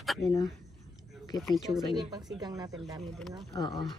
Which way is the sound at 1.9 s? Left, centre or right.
Centre.